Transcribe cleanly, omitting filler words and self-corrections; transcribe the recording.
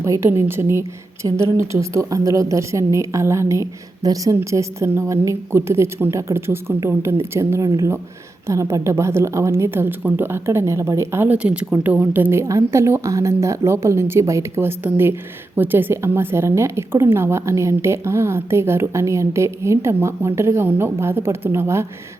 బయట నించుని చంద్రుడిని చూస్తూ అందులో దర్శన్ని అలానే దర్శనం చేస్తున్నవన్నీ గుర్తు తెచ్చుకుంటూ అక్కడ చూసుకుంటూ ఉంటుంది. చంద్రునిలో తన పడ్డ బాధలు అవన్నీ తలుచుకుంటూ అక్కడ నిలబడి ఆలోచించుకుంటూ ఉంటుంది. అంతలో ఆనంద లోపల నుంచి బయటికి వస్తుంది. వచ్చేసి అమ్మ శరణ్య ఎక్కడున్నావా అని అంటే, ఆ అత్తయ్య గారు అని అంటే, ఏంటమ్మా ఒంటరిగా ఉన్నావు, బాధపడుతున్నావా?